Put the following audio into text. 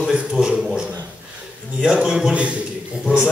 Теж можна. Ніякої політики. У.